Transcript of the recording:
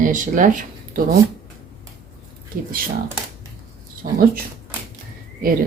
Enerjiler, durum, gidişat, sonuç, eril.